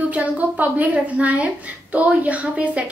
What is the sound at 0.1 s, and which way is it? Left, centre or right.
A woman's voice, right.